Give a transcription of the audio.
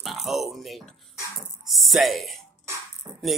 My whole nigga. Say.